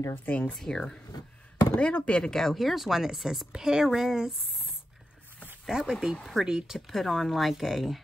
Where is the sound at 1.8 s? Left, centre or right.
Left.